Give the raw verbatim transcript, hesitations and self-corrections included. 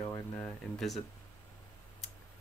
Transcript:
Go and uh, and visit.